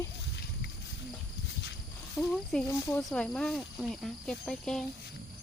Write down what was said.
โอ้ยสีชมพูสวยมากนี่อ่ะเก็บไปแกง